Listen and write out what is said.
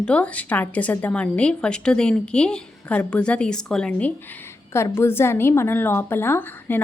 Start చేసేద్దామండి. First దీనికి కర్బూజా తీసుకోవాలండి. కర్బూజాని మనం లోపల నేను